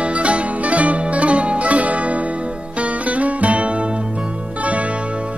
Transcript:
(no speech)